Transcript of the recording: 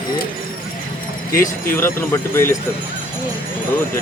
Case తీవ్రతను బట్టి bail ఇస్తుంది. ఇప్పుడు.